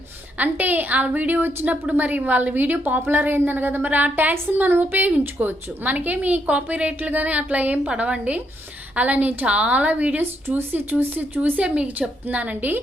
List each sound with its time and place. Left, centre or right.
0.3 s a woman's voice: right